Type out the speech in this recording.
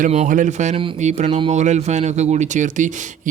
മോഹൻലാൽ ഫാനും ഈ പ്രണവ് മോഹൻലാൽ ഫാനും ഒക്കെ കൂടി ചേർത്തി.